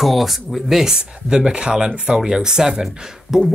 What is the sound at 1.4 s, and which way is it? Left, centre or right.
Speech, right.